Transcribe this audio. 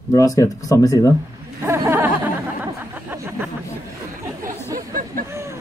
Burde ha skrevet det på samme side.